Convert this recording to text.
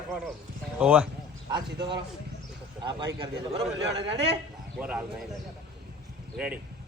ઓવે. આ સીધો કરો. હા ભાઈ, કરી દેજો, બરોબર. લ્યો, રેડી. બોલ, હાલ નહીં રેડી.